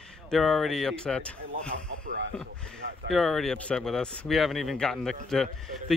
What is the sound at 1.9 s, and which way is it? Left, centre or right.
Speech, right.